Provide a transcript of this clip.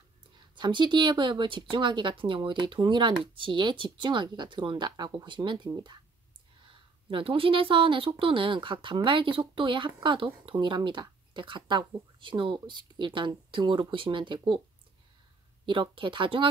잠시 뒤에 배워볼 집중화기 같은 경우에도 동일한 위치에 집중화기가 들어온다라고 보시면 됩니다. 이런 통신회선의 속도는 각 단말기 속도의 합과도 동일합니다. 같다고 신호 일단 등호를 보시면 되고, 이렇게 다중화기